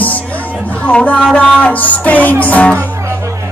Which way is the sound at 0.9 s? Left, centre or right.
Left.